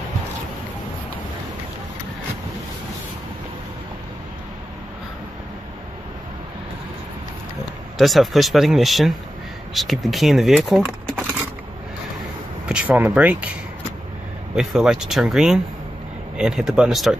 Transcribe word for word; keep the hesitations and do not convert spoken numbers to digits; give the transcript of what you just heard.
It does have push button ignition. Just keep the key in the vehicle. Put your foot on the brake. Wait for the light to turn green, and hit the button to start.